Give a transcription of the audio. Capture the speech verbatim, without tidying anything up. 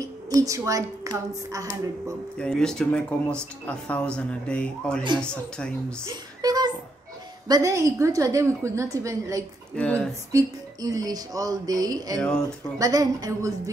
Each word counts a hundred bob. Yeah, we used to make almost a thousand a day or less at times. Because, but then it got to a day we could not even like, we Yeah. would speak English all day, and Yeah, all through. But then I would be.